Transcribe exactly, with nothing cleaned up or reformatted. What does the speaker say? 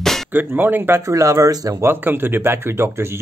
Good morning, battery lovers, and welcome to the Battery Doctors.